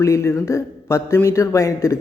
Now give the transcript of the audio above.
புள்ளியிலிருந்து 10 மீட்டர் பயணித்திருக்க.